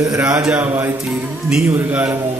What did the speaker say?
രാജാവായി തീരും. നീ ഒരു കാലം.